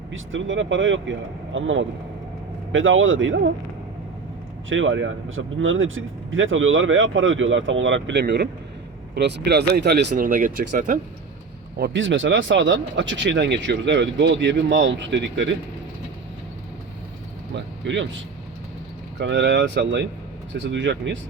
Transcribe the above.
Biz tırlara para yok ya. Anlamadım. Bedava da değil ama şey var yani. Mesela bunların hepsi bilet alıyorlar veya para ödüyorlar, tam olarak bilemiyorum. Burası birazdan İtalya sınırına geçecek zaten. Ama biz mesela sağdan açık şeyden geçiyoruz. Evet, Go diye bir mount dedikleri. Bak, görüyor musun? Kameraya el sallayın. Sesi duyacak mıyız?